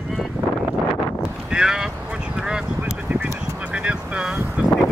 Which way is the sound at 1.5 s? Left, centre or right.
Centre.